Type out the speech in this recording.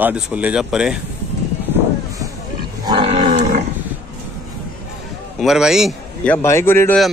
आज इसको ले जा परे। उमर भाई या भाई को रेड हो या।